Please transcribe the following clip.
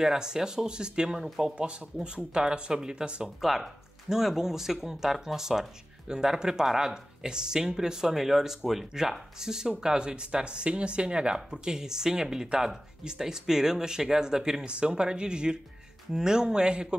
Acesso ao sistema no qual possa consultar a sua habilitação. Claro, não é bom você contar com a sorte. Andar preparado é sempre a sua melhor escolha. Já se o seu caso é de estar sem a CNH porque é recém-habilitado e está esperando a chegada da permissão para dirigir, não é